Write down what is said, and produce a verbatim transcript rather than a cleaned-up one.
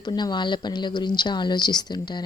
ఉన్న వాళ్ళ పనుల గురించి ఆలోచిస్తుంటారు.